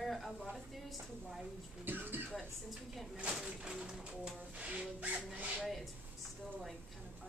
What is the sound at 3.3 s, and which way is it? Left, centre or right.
Music, centre.